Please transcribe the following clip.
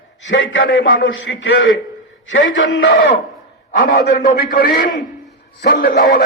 সেইখানে মানুষ শিখে। সেই জন্য আমাদের নবী করিম সাল্লাল্লাহু।